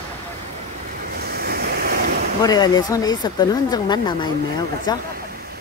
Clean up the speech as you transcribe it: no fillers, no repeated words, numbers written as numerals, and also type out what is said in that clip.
모래가 내 손에 있었던 흔적만 남아있네요. 그죠?